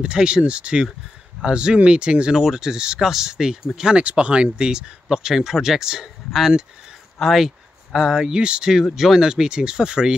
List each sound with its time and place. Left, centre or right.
0.0 s speech: right
2.3 s speech: centre
4.0 s speech: right; by 6.0 s centre
7.2 s speech: centre
7.4 s speech: centre
8.9 s speech: centre